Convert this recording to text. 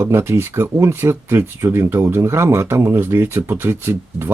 Одна трійська унція 31,1 грама, а там вони, здається, по 32.